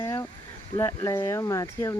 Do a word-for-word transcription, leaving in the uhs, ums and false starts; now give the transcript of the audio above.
ว และแล้วมาเที่ยว